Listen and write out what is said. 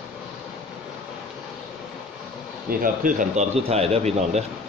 นี่ครับคือขั้นตอนสุดท้ายเด้อพี่น้องเด้อ